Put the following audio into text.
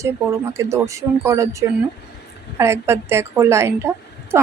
বড় মাকে দর্শন করার জন্য। আর একবার দেখো লাইনটা। তো।